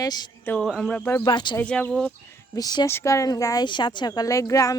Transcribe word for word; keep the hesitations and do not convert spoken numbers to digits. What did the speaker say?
তো আমরা আবার বাসায় যাব। বিশ্বাস করেন গাইস, সাত সকালে গ্রাম।